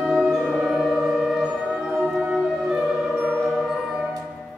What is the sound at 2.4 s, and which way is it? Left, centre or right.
Music, centre.